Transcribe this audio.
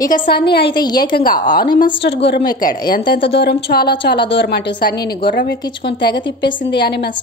ఇక సన్నీ అయితే ఏకంగా ఆని మాస్టర్ గుర్రం ఎక్కాడు. ఎంతెంత దూరం, చాలా చాలా దూరం అంటూ సన్నీని గుర్రం ఎక్కించుకుని తెగ తిప్పేసింది ఆని మాస్టర్.